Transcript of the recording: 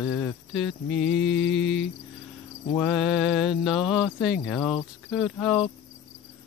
Lifted me when nothing else could help.